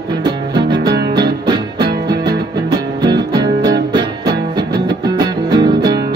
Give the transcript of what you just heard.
(no speech)